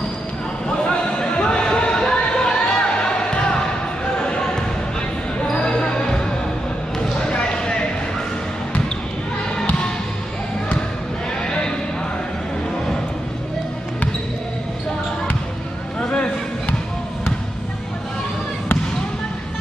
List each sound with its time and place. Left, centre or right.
0.7 s a sound: left
4.2 s basketball bounce: left
5.5 s basketball bounce: centre
7.2 s basketball bounce: centre
11.4 s horse: left
16.0 s a sound: left